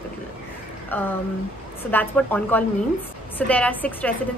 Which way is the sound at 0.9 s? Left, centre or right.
Centre.